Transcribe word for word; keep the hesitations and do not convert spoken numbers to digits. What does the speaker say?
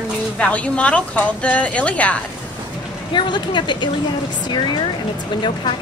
New value model called the Iliad. Here we're looking at the Iliad exterior and its window package.